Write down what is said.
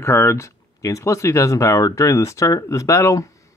Cards, gains plus 3,000 power during this battle.